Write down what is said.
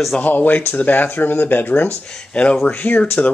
Is the hallway to the bathroom and the bedrooms, and over here to the